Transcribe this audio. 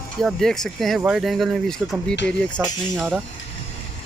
ये आप देख सकते हैं, वाइड एंगल में भी इसका कंप्लीट एरिया एक साथ नहीं आ रहा।